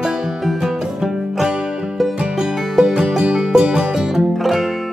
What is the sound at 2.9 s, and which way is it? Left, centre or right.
Music, centre.